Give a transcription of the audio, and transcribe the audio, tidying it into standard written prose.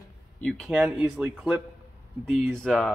You can easily clip these